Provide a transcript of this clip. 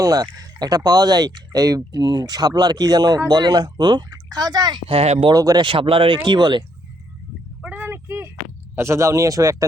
না, একটা পাওয়া যায় এই শাপলার কি যেন বলে না? হুম, খাওয়া যায়। হ্যাঁ হ্যাঁ, বড় করে শাপলার ওরে কি বলে? ওটা জানি কি। আচ্ছা যাও নিয়ে এসো একটা।